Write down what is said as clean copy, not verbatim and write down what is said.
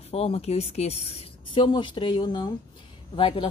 Forma que eu esqueço se eu mostrei ou não, vai pela